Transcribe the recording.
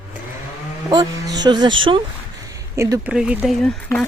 Ой, що за шум? Іду провідаю.